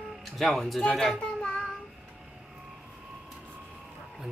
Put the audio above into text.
好像蚊子，对不对？